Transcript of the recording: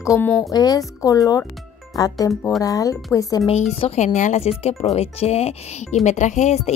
Como es color atemporal, pues se me hizo genial, así es que aproveché y me traje este.